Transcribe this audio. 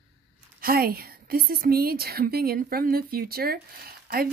Hi, this is me jumping in from the future. I've